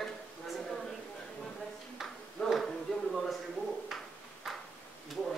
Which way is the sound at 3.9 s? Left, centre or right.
Centre.